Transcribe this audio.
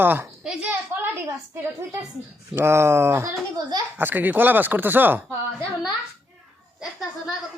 এই যে কলা দি গাছ থেকে থুইতাছি। বাজারে নিবো যে। আজকে কি কলা বাস করতেছ? হ্যাঁ, দেখো না, দেখতাছো না কত।